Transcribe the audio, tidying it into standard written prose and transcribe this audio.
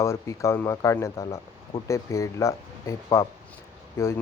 पीकविमा काढण्यात आला. कुठे फेडला हे पाप? योजनेचा.